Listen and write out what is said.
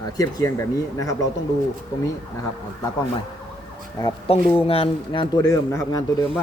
เทียบเคียงแบบนี้นะครับ เราต้องดูตรงนี้นะครับเอาตากล้องไป นะครับ ต้องดูงานตัวเดิมนะครับ งานตัวเดิมว่า